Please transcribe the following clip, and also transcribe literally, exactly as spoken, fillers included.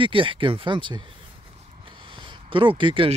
كيحكم، فهمتي؟ كروكي كان.